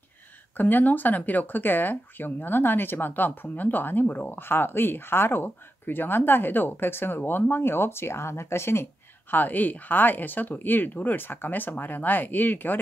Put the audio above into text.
금년 농사는 비록 크게 흉년은 아니지만 또한 풍년도 아니므로 하의 하로 규정한다 해도 백성의 원망이 없지 않을 것이니 하의 하에서도 일두를 삭감해서 마련하여 일결에.